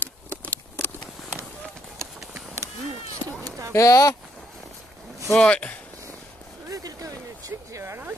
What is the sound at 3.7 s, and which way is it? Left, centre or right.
Speech, left.